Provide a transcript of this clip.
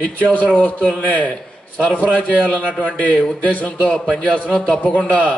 నిత్యావసర వస్తువుల్ని సరఫరా చేయాలన్నటువంటి ఉద్దేశంతో పనిచేస్తున్నాం. తప్పకుండా.